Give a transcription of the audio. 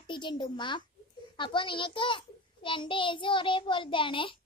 ഇട്ടിട്ടുണ്ട് ഉമ്മ. അപ്പോൾ നിങ്ങൾക്ക് രണ്ട് ഏജ് ഒരേപോലത്തെയാണ്.